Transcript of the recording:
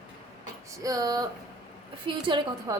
ফিউচারের কথা ভাবি।